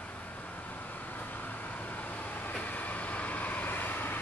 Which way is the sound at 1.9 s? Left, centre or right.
Left.